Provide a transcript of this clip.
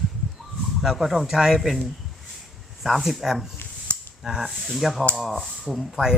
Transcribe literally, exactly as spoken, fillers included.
เราก็ต้องใช้เป็น สามสิบ แอมป์ นะฮะถึงจะพอคุมไฟ